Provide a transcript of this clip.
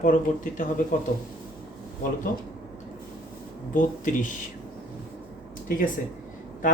পরবর্তীতে হবে কত বলো তো? 32, ঠিক আছে।